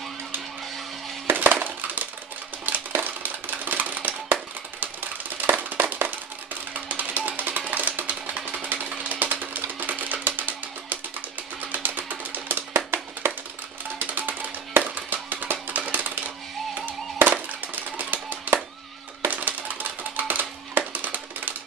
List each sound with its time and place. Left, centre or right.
1.3 s a sound: right
6.9 s music: right
12.7 s music: right
13.9 s music: right